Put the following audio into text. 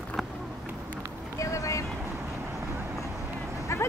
Делаем.